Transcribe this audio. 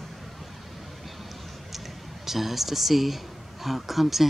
Just to see how it comes in.